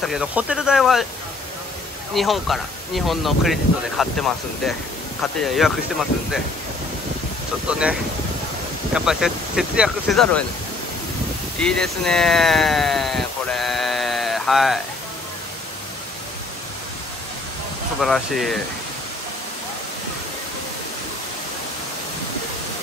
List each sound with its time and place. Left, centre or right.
0.0 s speech: centre
2.1 s speech: centre
7.6 s speech: centre
11.6 s speech: centre
18.0 s speech: centre